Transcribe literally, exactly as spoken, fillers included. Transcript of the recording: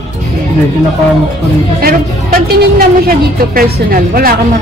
Hindi, kinakamot ko rito. Pero pag tinignan mo siya dito personal, wala kang.